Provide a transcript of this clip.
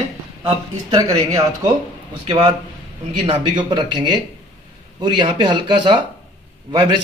आप इस तरह करेंगे हाथ को, उसके बाद उनकी नाभि के ऊपर रखेंगे और यहाँ पे हल्का सा वाइब्रेशन।